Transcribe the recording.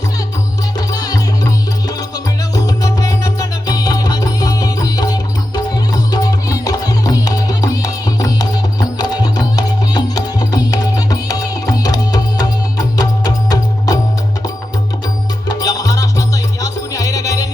मुलुख मिळवून झेंडा चढवी हाजी जी जी. या महाराष्ट्राचा इतिहास कुणी ऐऱ्या गैऱ्यांनी.